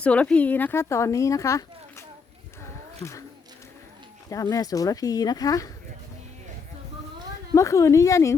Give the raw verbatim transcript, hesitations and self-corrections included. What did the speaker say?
โสระพีนะคะ ตอนนี้นะคะ เจ้าแม่โสระพีนะคะ เมื่อคืนนี้ย่าหนิง